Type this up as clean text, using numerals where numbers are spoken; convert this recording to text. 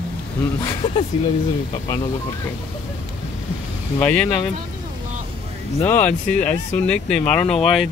Así le dice mi papá, no sé por qué. Ballena, ven. No, es su nickname. I don't know why.